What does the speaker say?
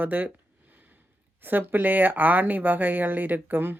செப்பிலே ஆணி வகைகள் இருக்கும்.